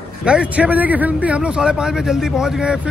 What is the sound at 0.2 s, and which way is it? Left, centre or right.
A man's voice, centre.